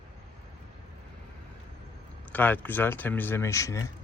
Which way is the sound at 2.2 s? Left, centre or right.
Centre.